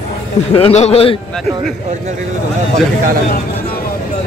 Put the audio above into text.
है ना भाई? मैं तो ओरिजिनल रिव्यू दूंगा।